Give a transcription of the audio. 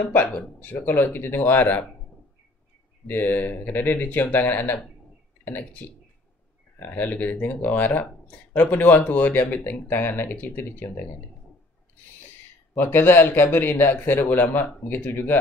Tempat pun. Sebab kalau kita tengok Arab, dia kadang-kadang dia cium tangan anak anak kecil. Ha, lalu kita tengok orang Arab, walaupun dia orang tua, dia ambil tangan anak kecil tu, dia cium tangan dia. Wa kadza al-kabir inda aktsar ulama, begitu juga.